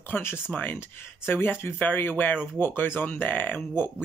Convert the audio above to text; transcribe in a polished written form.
Conscious mind. So we have to be very aware of what goes on there and what